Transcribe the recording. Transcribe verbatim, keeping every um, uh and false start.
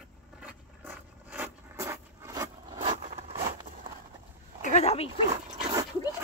Go, Dobby.